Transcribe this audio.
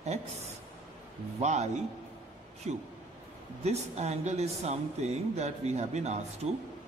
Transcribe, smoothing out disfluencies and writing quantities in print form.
XYQ. This angle is something that we have been asked to